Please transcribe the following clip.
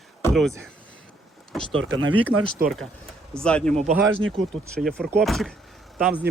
Друзі, шторка на вікнах, шторка в задньому багажнику, тут ще є форкопчик. Там.